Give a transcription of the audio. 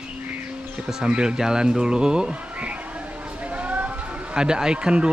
Kita sambil jalan dulu. Ada icon.